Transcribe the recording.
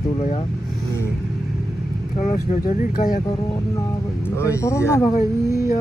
Itu loh ya. Kalau sudah jadi kayak corona, kayak corona pakai iya.